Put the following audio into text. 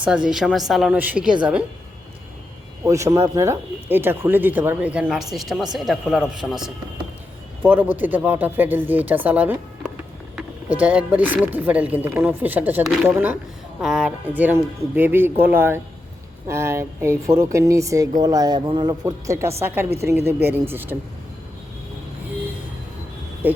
যে সময় চালানো শিখে যাবে ওই সময় আপনারা এটা খুলে দিতে পারবেন। এখানে নাট সিস্টেম আছে, এটা খোলার অপশান আছে। পরবর্তীতে পাওয়াটা প্যাডেল দিয়ে এটা চালাবে। এটা একবার স্মুথলি প্যাডেল, কিন্তু কোনো প্রেশার টেশার দিতে হবে না। আর যেরকম বেবি গলায়, এই ফোরকের নিচে গলায় এবং হলো প্রত্যেকটা চাকার ভিতরে কিন্তু বেয়ারিং সিস্টেম। এই।